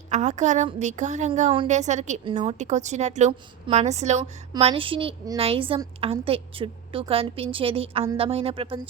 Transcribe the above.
ఆకారం వికారంగా ఉండేసరికి నోటికొచ్చినట్లు మనసులో మనిషిని నైజం అంతే. చుట్టూ కనిపించేది అందమైన ప్రపంచం.